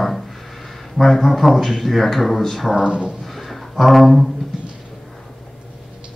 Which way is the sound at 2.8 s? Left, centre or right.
Right.